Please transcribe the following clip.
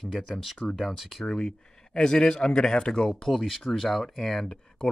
Can get them screwed down securely. As it is, I'm going to have to go pull these screws out and go